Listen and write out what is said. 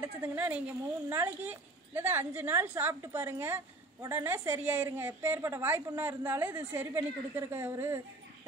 கிடச்சிதுங்கன்னா நீங்கள் 3 நாளைக்கு இல்லை 5 நாள் சாப்பிட்டு பாருங்கள், உடனே சரியாயிருங்க. எப்பேற்பட்ட வாய்ப்புண்ணாக இருந்தாலும் இது சரி பண்ணி கொடுக்குற ஒரு.